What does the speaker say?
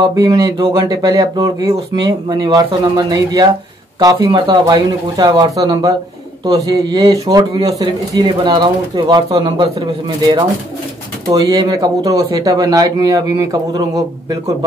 अभी मैंने 2 घंटे पहले अपलोड की, उसमें मैंने व्हाट्सएप नंबर नहीं दिया। काफ़ी मरतबा भाइयों ने पूछा है व्हाट्सएप नंबर, तो ये शॉर्ट वीडियो सिर्फ इसीलिए बना रहा हूँ, तो व्हाट्सएप नंबर सिर्फ इसमें दे रहा हूँ। तो ये मेरे कबूतरों को सेटअप है। नाइट में अभी मैं कबूतरों को बिल्कुल।